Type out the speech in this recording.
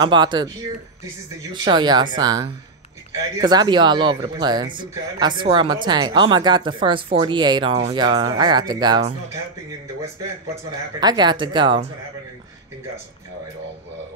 I'm about to show y'all some. Because I be all over the place. I swear I'm a tank. Oh, my God, the first 48 on, y'all. I got to go. I got to go. All right, all.